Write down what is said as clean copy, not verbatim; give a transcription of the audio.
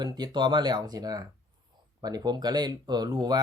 นติดต่อมาแล้วจั่งซี้นะ บัดนี้ผมก็เลยรู้ว่า